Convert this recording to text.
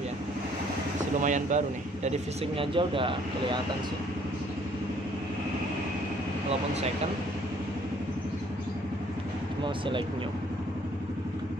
Ya. Masih lumayan baru nih. Dari fisiknya aja udah kelihatan sih. Walaupun second, cuma masih like new.